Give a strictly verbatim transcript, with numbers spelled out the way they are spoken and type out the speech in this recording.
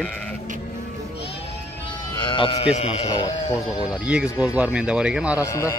Алпыс бес мыңнан сұрап жатыр қозылы қойлар. Егіз қозылармен де бар екен арасында.